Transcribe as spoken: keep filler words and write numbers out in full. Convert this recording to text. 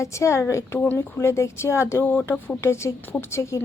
আছে। আর একটু আমি খুলে দেখছি আদৌ ওটা ফুটেছে ফুটছে কি।